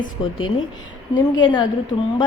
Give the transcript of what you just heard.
ಬೇಯಿಸ್ಕೋತೀನಿ. ನಿಮಗೇನಾದರೂ ತುಂಬ.